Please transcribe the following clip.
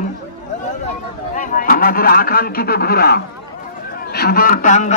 আমাদের আকাঙ্ক্ষিত ঘোড়া সুদূর টাঙ্গাইল।